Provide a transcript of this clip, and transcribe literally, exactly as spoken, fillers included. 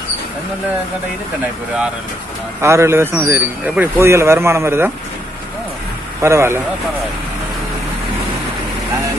எங்கள கடை இருக்குண்ணா இப்போ ஒரு ஆறு ஏழு வருஷமா. ஆறு ஏழு வருஷமா செய்றீங்க. எப்படி போதிய வருமானம் வருதா? பரவாயில்ல. பரவாயில்ல. நாங்கள்.